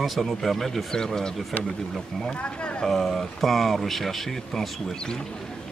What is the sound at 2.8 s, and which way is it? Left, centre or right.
Speech, centre.